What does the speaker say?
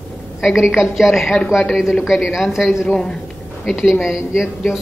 Agriculture headquarter is located? Answer is Rome, Italy में। जो।